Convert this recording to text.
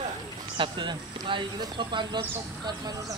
Satu.